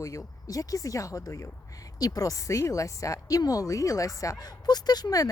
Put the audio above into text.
Як із ягодою. І просилася, і молилася, пусти ж мене.